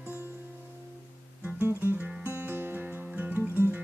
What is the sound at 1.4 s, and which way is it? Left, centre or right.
Music, right.